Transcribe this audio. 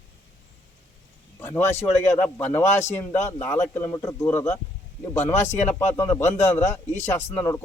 ಬನವಾಸಿ ಒಳಗೆ ಅದ. ಬನವಾಸಿಯಿಂದ 4 ಕಿಲೋಮೀಟ್ರ್ ದೂರದ. ನೀವು ಬನವಾಸಿಗೆ ಏನಪ್ಪ ಅಂತಂದ್ರೆ ಬಂದ ಅಂದ್ರೆ ಈ ಶಾಸನ ನೋಡ್ಕೊ.